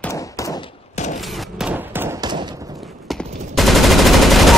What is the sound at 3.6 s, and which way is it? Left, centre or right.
Gunshot, centre.